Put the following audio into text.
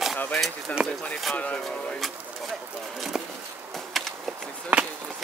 Ah ben, c'est ça, mon défendeur. Ouais. C'est ça que.